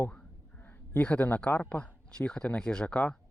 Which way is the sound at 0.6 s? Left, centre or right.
Left.